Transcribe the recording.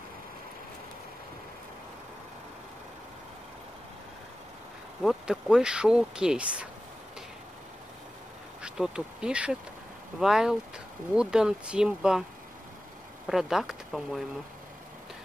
Вот такой showcase. Что тут пишет? Wild Wooden Timber Product, по-моему.